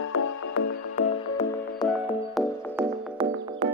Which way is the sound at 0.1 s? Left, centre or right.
Left.